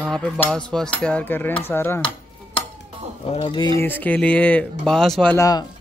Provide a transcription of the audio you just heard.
यहाँ पे बांस वास तैयार कर रहे हैं सारा, और अभी इसके लिए बांस वाला।